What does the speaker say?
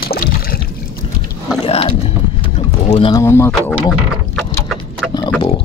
Yan. Nabuho na naman mga kauno. Nabuho.